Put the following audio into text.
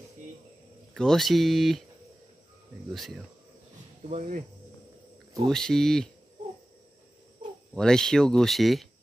Gosi. Ay, Gosi oh. Gosi. Walay siyo, Gosi.